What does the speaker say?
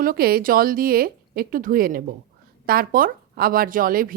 গুলোকে জল দিয়ে একটু ধুয়ে নেব, তারপর আবার জলে।